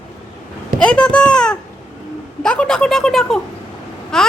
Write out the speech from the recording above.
এই দাদা, ডাকো ডাকো ডাকো ডাকো।